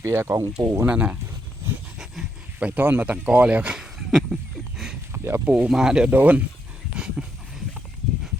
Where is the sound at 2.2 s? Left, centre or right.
Centre.